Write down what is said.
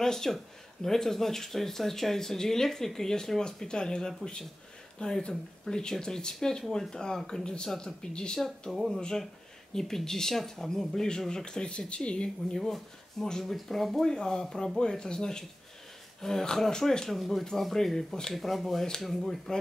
Растет. Но это значит, что истончается диэлектрика. Если у вас питание, допустим, на этом плече 35 вольт, а конденсатор 50, то он уже не 50, а ближе уже к 30, и у него может быть пробой, а пробой это значит хорошо, если он будет в обрыве после пробоя, если он будет